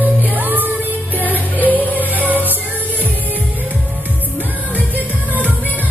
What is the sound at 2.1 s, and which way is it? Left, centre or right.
Music, right.